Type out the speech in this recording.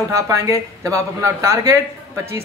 उठा पाएंगे जब आप अपना टारगेट 25।